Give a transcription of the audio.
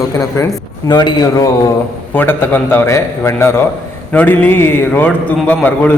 ಓಕೆನಾ ಫ್ರೆಂಡ್ಸ್? ನೋಡಿ, ಇವರು ಫೋಟೋ ತಗೊಂತವ್ರೆ ಇವಣ್ಣವರು. ನೋಡಿ, ಇಲ್ಲಿ ರೋಡ್ ತುಂಬಾ ಮರಗಳು.